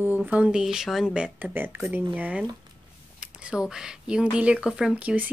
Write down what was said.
Foundation, bet na bet ko din yan. So, yung dealer ko from QC,